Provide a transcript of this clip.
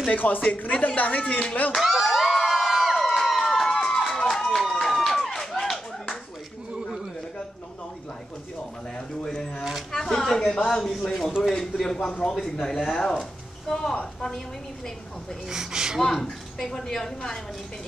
ไหนขอเสียงกรี๊ดดังๆให้ทีนึงแล้ว โอ้โห คนนี้สวยขึ้นทุกคนเลยแล้วก็น้องๆอีกหลายคนที่ออกมาแล้วด้วยนะฮะติ๊กเป็นไงบ้างมีเพลงของตัวเองเตรียมความพร้อมไปถึงไหนแล้ว ก็ตอนนี้ยังไม่มีเพลงของตัวเองค่ะเพราะว่าเป็นคนเดียวที่มาในวันนี้เป็น